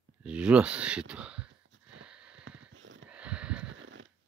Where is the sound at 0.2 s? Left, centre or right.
Centre.